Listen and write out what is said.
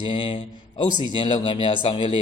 ခြင်း၊ အုပ်စီခြင်းလုပ်ငန်းများ ဆောင်ရွက်လျက်။